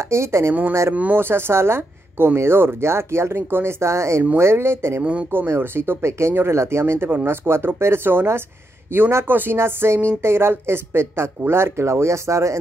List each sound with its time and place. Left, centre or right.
0.0 s speech: right
0.9 s speech: right